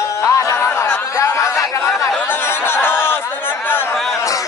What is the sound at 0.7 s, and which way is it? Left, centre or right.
Chatter, left.